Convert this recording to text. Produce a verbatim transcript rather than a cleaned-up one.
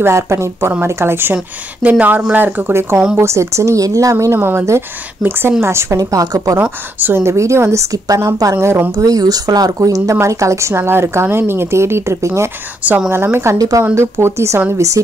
வேர் பண்ணிட்டு போகிற மாதிரி கலெக்ஷன், தென் நார்மலாக இருக்கக்கூடிய காம்போ செட்ஸ்னு எல்லாமே நம்ம வந்து mix and match பண்ணி பார்க்க போகிறோம். ஸோ இந்த வீடியோ வந்து ஸ்கிப் பண்ணாமல் பாருங்கள், ரொம்பவே யூஸ்ஃபுல்லாக இருக்கும். இந்த மாதிரி கலெக்ஷன் எல்லாம் இருக்கான்னு நீங்கள் தேடிட்டு இருப்பீங்க. ஸோ அவங்க எல்லாமே கண்டிப்பாக வந்து போத்தீஸை வந்து விசிட்.